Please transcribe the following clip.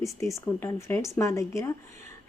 తీసుకుంటాను ఫ్రెండ్స్ మా దగ్గర.